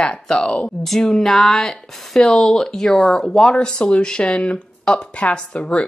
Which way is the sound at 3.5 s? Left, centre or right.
Centre.